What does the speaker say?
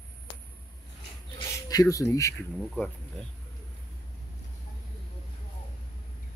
키로수는 20km 넘을 것 같은데.